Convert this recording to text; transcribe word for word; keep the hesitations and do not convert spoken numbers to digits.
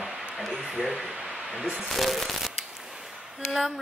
And Ethiopia, and this service. เริ่ม